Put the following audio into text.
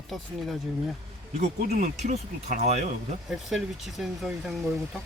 떴습니다 지금요. 이거 꽂으면 키로수도 다 나와요, 여기서? 엑셀 위치 센서 이상 보이고.